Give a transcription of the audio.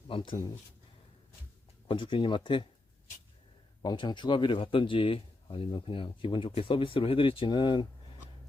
아무튼 건축주님한테 왕창 추가비를 받던지 아니면 그냥 기분 좋게 서비스로 해드릴지는.